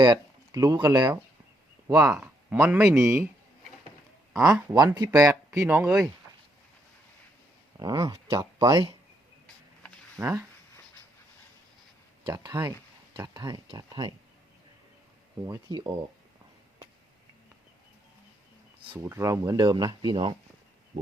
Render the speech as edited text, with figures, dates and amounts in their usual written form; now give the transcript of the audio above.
8รู้กันแล้ว ว่ามันไม่หนี อ่ะวันที่8พี่น้องเอ้ย อ้าวจัดไป นะ จัดให้ จัดให้ จัดให้ หวยที่ออก สูตรเราเหมือนเดิมนะพี่น้อง